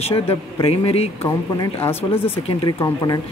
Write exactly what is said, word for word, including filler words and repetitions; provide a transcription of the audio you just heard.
The primary component as well as the secondary component.